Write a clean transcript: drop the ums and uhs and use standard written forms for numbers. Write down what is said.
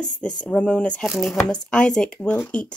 This Ramona's Heavenly Hummus. Isaac will eat.